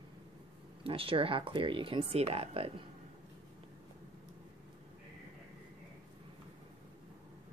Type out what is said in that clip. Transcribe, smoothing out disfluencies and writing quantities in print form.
Not sure how clear you can see that, but.